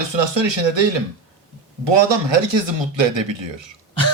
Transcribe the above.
Halüsinasyon içinde değilim. Bu adam herkesi mutlu edebiliyor.